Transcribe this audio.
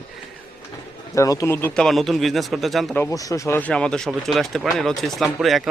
যারা নতুন উদ্যোক্তা বা নতুন বিজনেস করতে চান তারা অবশ্যই সরাসরি আমাদের শপে চলে আসতে পারেন। এটা হচ্ছে ইসলামপুরে 1।